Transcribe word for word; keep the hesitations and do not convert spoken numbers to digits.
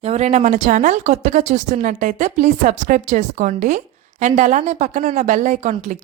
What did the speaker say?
ఎవరైనా మన ఛానల్ కొత్తగా చూస్తున్నట్టయితే ప్లీజ్ సబ్స్క్రైబ్ చేసుకోండి. అండ్ అలానే పక్కనున్న bell icon click.